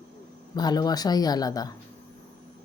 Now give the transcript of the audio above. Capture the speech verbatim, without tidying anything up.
ভালোবাসাই আলাদা।